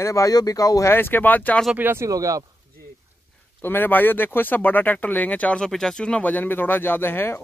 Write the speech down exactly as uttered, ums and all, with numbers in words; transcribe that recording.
मेरे भाइयों बिकाऊ है। इसके बाद चार सौ पिचासी लोगे आप जी। तो मेरे भाइयों देखो, इससे बड़ा ट्रैक्टर लेंगे चार सौ पिचासी, उसमें वजन भी थोड़ा ज्यादा है।